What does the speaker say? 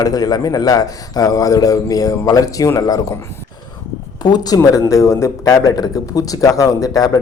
ஆடுகள் எல்லாமே நல்லா அதோட வளர்ச்சியும் நல்லாயிருக்கும். பூச்சி மருந்து வந்து டேப்லெட் இருக்குது. பூச்சிக்காக வந்து டேப்லெட்.